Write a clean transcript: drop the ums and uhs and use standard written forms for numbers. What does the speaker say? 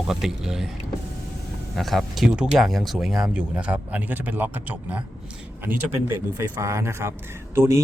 ปกติเลย นะครับคิวทุกอย่างยังสวยงามอยู่นะครับ อันนี้ก็จะเป็นล็อกกระจกนะ อันนี้จะเป็นเบรกมือไฟฟ้านะครับ ตัวนี้